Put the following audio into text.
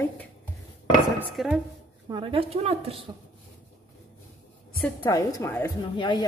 Like፣ subscribe ማድረጋችሁን አትርሱ። ስታዩት ማለት ነው።